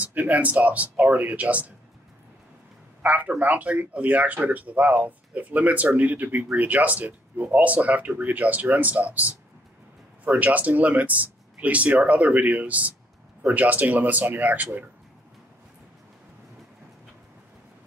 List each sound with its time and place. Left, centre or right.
0.0 s speech: right
3.0 s speech: centre